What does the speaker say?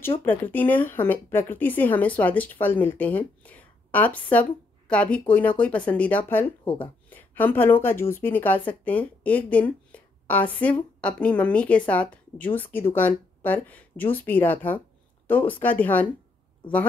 जो प्रकृति से हमें स्वादिष्ट फल मिलते हैं। आप सब का भी कोई ना कोई पसंदीदा फल होगा। हम फलों का जूस भी निकाल सकते हैं। एक दिन आसिफ अपनी मम्मी के साथ जूस की दुकान पर जूस पी रहा था तो उसका ध्यान वहाँ।